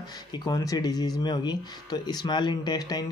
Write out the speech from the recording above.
कि कौन सी डिजीज़ में होगी। तो स्मॉल इंटेस्टाइन।